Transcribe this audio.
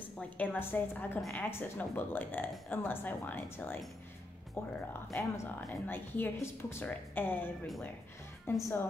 Like in the States, I couldn't access no book like that unless I wanted to like order it off Amazon. And like here, his books are everywhere. And so.